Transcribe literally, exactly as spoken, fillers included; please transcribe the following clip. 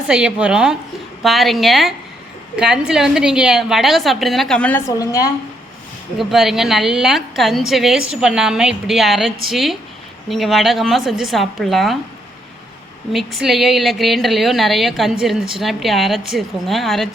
செய்ய போகிறோம் பாருங்கள். கஞ்சியில் வந்து நீங்கள் வடகம் சாப்பிட்ருந்தீங்கன்னா கமெண்டில் சொல்லுங்கள். இங்கே பாருங்கள், நல்லா கஞ்சி வேஸ்ட் பண்ணாமல் இப்படி அரைச்சி நீங்கள் வடகமாக செஞ்சு சாப்பிட்லாம். மிக்ஸ்லேயோ இல்லை கிரைண்டர்லேயோ நிறைய கஞ்சி இருந்துச்சுன்னா இப்படி அரைச்சிக்கோங்க. அரைச்சி.